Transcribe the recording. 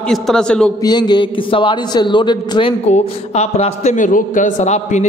इस तरह से लोग पिएंगे कि सवारी से लोडेड ट्रेन को आप रास्ते में रोककर शराब पीने।